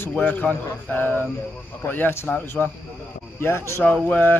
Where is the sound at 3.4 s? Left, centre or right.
Left.